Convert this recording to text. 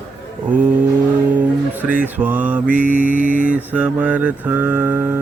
Om Shri Swami Samarth.